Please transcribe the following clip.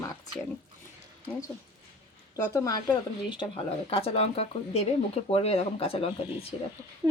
মাখছি আমি, ঠিক আছে? যত মাখবে তত জিনিসটা ভালো হবে। কাঁচা লঙ্কা দেবে, মুখে পড়বে এরকম কাঁচা লঙ্কা দিয়েছি দেখো।